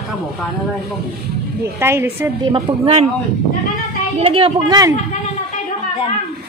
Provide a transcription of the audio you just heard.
Di tay lisod, di mapugngan. Di lagi mapugngan.